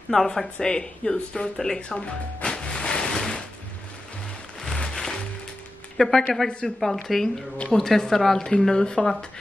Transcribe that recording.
När det faktiskt är ljust ute liksom. Jag packar faktiskt upp allting och testade allting nu för att